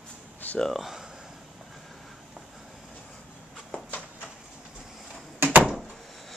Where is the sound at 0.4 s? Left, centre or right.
Left.